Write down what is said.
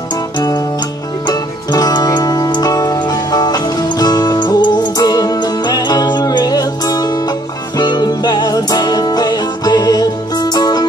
Pulled in the Nazareth, feeling about half past dead.